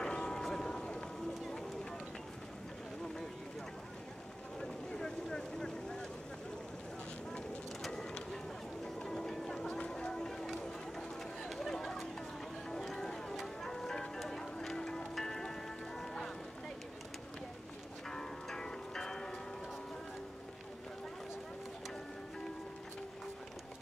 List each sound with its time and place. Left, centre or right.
0.0 s a sound: centre
4.6 s vehicle: centre
7.8 s vehicle: centre
8.8 s music: centre
9.7 s run: centre
13.6 s music: centre
18.1 s music: centre